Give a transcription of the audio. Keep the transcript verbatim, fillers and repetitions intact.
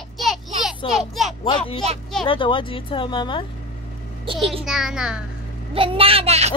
Yeah, yeah, So, yeah, yeah, what do you, yeah, yeah. Ledo, what do you tell Mama? Banana. Banana.